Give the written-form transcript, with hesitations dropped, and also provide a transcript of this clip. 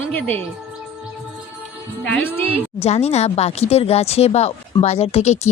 খেতে মিষ্টি। জানি না বাকিদের গাছে বা বাজার থেকে।